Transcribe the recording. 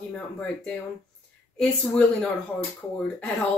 Mountain Breakdown. It's really not a hard chord at all.